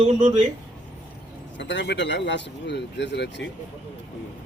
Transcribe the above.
ఉండ్రి. సంతకం పెట్టాలా లాస్ట్ చేసి వచ్చి.